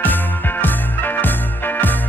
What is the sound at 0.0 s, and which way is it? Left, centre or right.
Music, left.